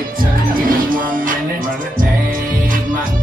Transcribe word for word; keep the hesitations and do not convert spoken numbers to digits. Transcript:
Tell 'em give me one minute. Hey, my.